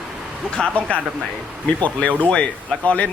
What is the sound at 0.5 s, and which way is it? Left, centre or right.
Speech, centre.